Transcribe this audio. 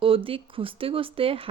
ওদিক খুঁজতে খুঁজতে।